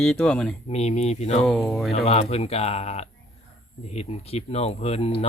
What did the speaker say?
ตัวมื้อนี้ มีพี่น้อง โดย แต่ว่าเพิ่นก็เห็นคลิปน้องเพิ่นเนาะ